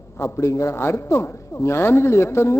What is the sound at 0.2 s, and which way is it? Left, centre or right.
A man's voice, left.